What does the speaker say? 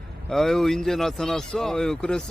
아유, 이제 나타났어? 아유, 그랬어?